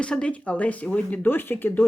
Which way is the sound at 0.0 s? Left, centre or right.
Left.